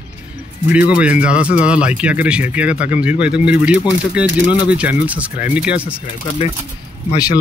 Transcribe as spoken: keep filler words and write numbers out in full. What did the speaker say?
Video को भाई ज़्यादा से ज़्यादा लाइक किया करें, शेयर किया करें, ताकि मज़ीद भाई तक मेरी वीडियो पहुँच सके। जिन्होंने अभी चैनल सब्सक्राइब नहीं किया, सब्सक्राइब कर लें। माशाअल्लाह।